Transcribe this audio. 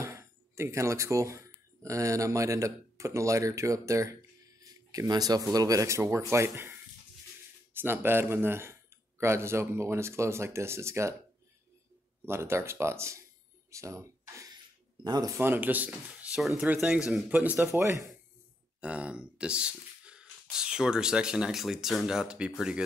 I think it kind of looks cool, and I might end up putting a light or two up there, give myself a little bit extra work light. It's not bad when the garage is open, but when it's closed like this, it's got a lot of dark spots. So now the fun of just sorting through things and putting stuff away. This shorter section actually turned out to be pretty good.